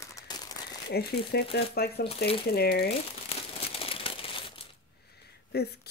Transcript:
And she sent us like some stationery. This